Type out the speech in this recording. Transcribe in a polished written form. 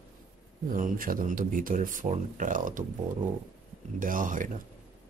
কারণ সাধারণত ভিতরের ফন্টটা অত বড় দেওয়া হয় না।